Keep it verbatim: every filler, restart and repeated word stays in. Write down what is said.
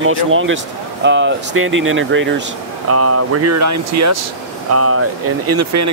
Most longest uh, standing integrators. Uh, we're here at I M T S uh, and in the Fan.